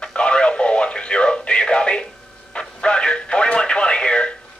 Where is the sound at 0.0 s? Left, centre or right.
Left.